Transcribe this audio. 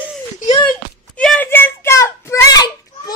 You just got pranked.